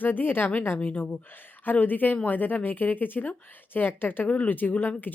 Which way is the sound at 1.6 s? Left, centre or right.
Left.